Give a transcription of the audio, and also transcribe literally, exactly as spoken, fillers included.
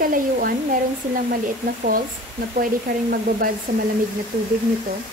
Kalayuan, meron silang maliit na falls na pwede ka rin magbabad sa malamig na tubig nito.